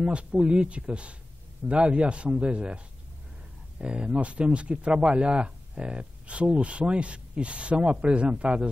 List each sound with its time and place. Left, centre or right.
0.0 s speech: right
3.8 s speech: right